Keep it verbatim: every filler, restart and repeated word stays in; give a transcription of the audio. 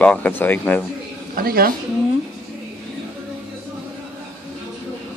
Klar, kannst du reinkneifen. Kann ich, ja? Mhm.